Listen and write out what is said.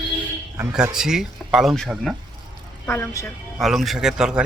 আমি খাচ্ছি পালং শাক, না? পালং শাক। পালং শাকের তরকারি।